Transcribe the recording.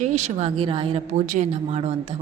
ವಿಶೇಷವಾಗಿ ರಾಯರ ಪೂಜೆಯನ್ನು ಮಾಡುವಂತಹ.